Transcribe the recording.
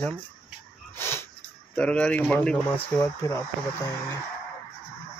हम तरकारी की मंडी। नमाज के बाद फिर आपको बताएंगे।